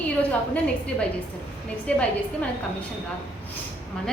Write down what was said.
ఈ రోజు కాకుండా next day by చేస్తారు. Next day by చేస్తే మనకు కమిషన్ రాదు. మన.